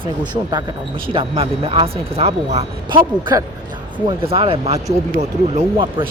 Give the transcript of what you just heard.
နယ်ကို shot target တော့မရှိတာမှန်ပေမဲ့အာဆင်ကစားပုံကဖောက်ဖို့ခက်တယ်ဗျာ။ဖူဟမ်ကစားတယ်မာကြောပြီးတော့သူတို့လုံးဝ